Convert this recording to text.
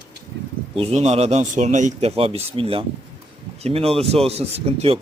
Uzun aradan sonra ilk defa bismillah. Kimin olursa olsun sıkıntı yok.